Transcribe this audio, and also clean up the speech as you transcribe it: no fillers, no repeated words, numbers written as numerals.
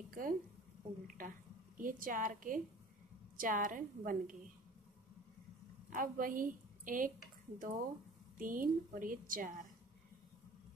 एक उल्टा। ये 4 के 4 बन गए। अब वही 1 2 3 और ये 4।